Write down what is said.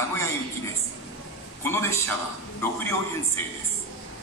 名古屋行きです。この列車は6両編成です。